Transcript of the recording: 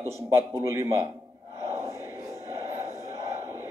45.